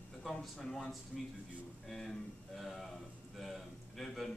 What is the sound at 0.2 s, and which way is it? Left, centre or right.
Speech, centre.